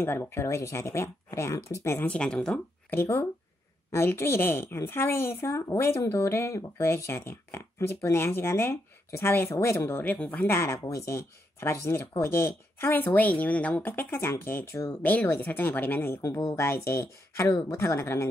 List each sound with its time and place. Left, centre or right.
0.0 s speech: left
2.0 s speech: centre
2.9 s speech: left
10.5 s speech: left
15.0 s speech: centre
16.2 s speech: left
16.5 s speech: left